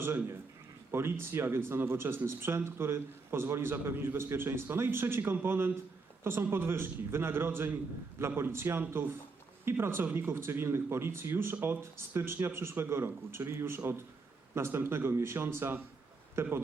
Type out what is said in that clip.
Policji, a więc na nowoczesny sprzęt, który pozwoli zapewnić bezpieczeństwo. No i trzeci komponent to są podwyżki wynagrodzeń dla policjantów i pracowników cywilnych policji już od stycznia przyszłego roku, czyli już od następnego miesiąca te